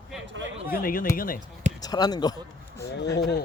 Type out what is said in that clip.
이겨내, 이겨내, 이겨내. 잘하는 거. 오.